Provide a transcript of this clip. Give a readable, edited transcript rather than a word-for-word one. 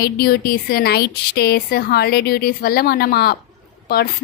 Night duties, night stays, holiday duties వల్ల మనం ఆ పర్సనల్.